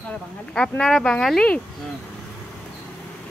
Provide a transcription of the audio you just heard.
আপনারা বাঙালি?